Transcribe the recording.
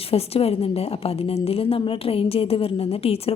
Fest വരുന്നുണ്ട്, അപ്പോൾ അതിനെന്തെങ്കിലും നമ്മൾ ട്രെയിൻ ചെയ്ത് വരണമെന്ന് ടീച്ചർ.